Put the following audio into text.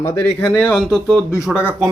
আমাদের এখানে অন্তত 200 টাকা কম।